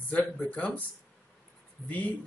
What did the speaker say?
Z becomes Vy.